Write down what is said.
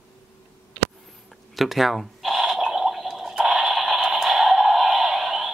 Tiếp theo.